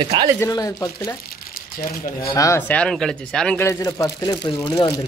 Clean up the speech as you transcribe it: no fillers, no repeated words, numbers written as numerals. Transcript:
College என்னென்ன பக்கத்தில்? Cheran college. Cheran college. Cheran காலேஜில் பக்கத்தில் இப்போ இது ஒன்று தான் வந்திருக்கு.